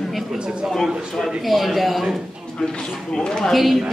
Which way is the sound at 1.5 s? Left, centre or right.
Centre.